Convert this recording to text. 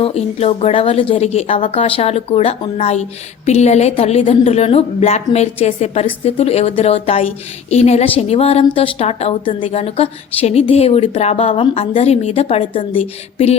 ఇంట్లో గొడవలు జరిగే అవకాశాలు కూడా ఉన్నాయి. పిల్లలే తల్లిదండ్రులను బ్లాక్మెయిల్ చేసే పరిస్థితులు ఎదురవుతాయి. ఈ నెల శనివారంతో స్టార్ట్ అవుతుంది కనుక శనిదేవుడి ప్రభావం అందరి మీద పడుతుంది.